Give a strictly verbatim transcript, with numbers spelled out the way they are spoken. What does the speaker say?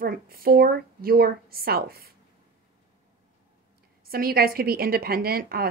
From, for yourself. Some of you guys could be independent, uh,